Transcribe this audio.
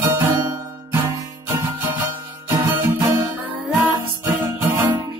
My life is brilliant.